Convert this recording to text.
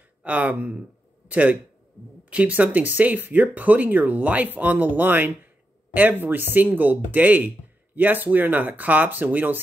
to keep something safe. You're putting your life on the line every single day. Yes, we are not cops and we don't